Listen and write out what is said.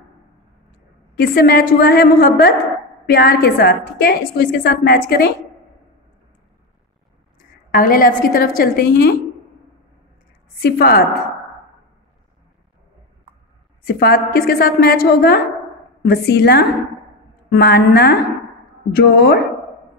किससे मैच हुआ है? मोहब्बत, प्यार के साथ। ठीक है, इसको इसके साथ मैच करें। अगले लफ्ज़ की तरफ चलते हैं। सिफात। सिफात किसके साथ मैच होगा? वसीला, मानना, जोड़।